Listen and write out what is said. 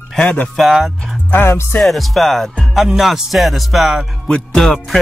Pedophile. I'm satisfied. I'm not satisfied with the.